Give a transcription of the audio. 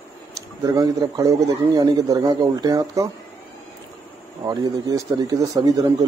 दरगाह की तरफ खड़े होकर देखेंगे, यानी कि दरगाह का उल्टे हाथ का। और ये देखिए इस तरीके से सभी धर्म के।